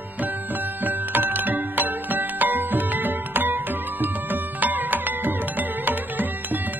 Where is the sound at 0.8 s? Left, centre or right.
Right.